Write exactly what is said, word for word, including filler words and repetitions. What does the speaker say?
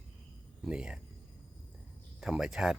นี่ฮะ ธรรมชาติ